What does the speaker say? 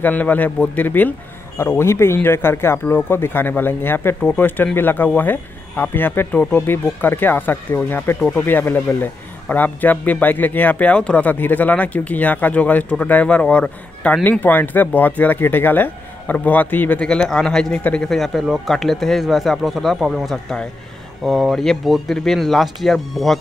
निकलने वाले हैं बोद्दीर बिल और वहीं पे इंजॉय करके आप लोगों को दिखाने वाले हैं। यहाँ पे टोटो स्टैंड भी लगा हुआ है, आप यहाँ पे टोटो भी बुक करके आ सकते हो, यहाँ पे टोटो भी अवेलेबल है। और आप जब भी बाइक लेके यहाँ पे आओ थोड़ा सा धीरे चलाना, क्योंकि यहाँ का जो टोटो ड्राइवर और टर्निंग पॉइंट से बहुत ज़्यादा क्रिटिकल है और बहुत ही बेसिकली अनहाइजीनिक तरीके से यहाँ पे लोग काट लेते हैं, इस वजह से आप लोग थोड़ा प्रॉब्लम हो सकता है। और ये बोद्दीर बिल लास्ट ईयर बहुत।